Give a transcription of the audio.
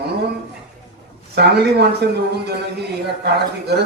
म्हणून चांगली माणसं निवडून देणं ही या काळाची गरज.